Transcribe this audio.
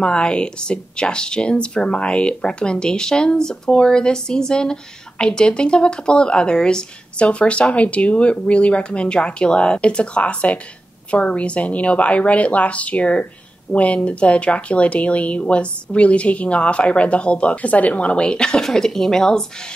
My suggestions for my recommendations for this season, I did think of a couple of others. So first off, I do really recommend Dracula. It's a classic for a reason, you know, but I read it last year when the Dracula Daily was really taking off. I read the whole book because I didn't want to wait for the emails.